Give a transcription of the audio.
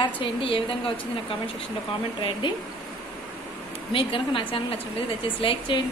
చేయండి. ఏ విధంగా వచ్చింది నాకు కామెంట్ సెక్షన్లో కామెంట్ రాయండి. మీకు కనుక నా ఛానల్ నచ్చినట్లయితే దయచేసి లైక్ చేయండి.